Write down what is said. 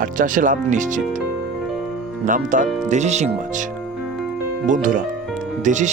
আর চাষে লাভ নিশ্চিত। নাম তার দেশি শিং মাছ। বন্ধুরা, দেশি।